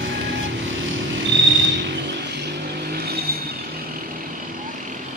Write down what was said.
(no speech)